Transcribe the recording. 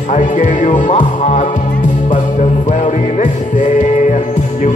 I gave you my heart, but the very next day you.